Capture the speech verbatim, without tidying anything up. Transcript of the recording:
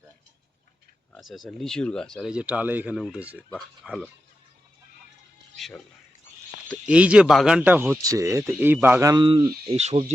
আচ্ছা আচ্ছা, লিচুর গাছ। আর এই যে টালে এখানে উঠেছে, বাহ ভালো, ইনশাল্লাহ। তো এই যে বাগানটা হচ্ছে, তো এই বাগান, এই সবজি।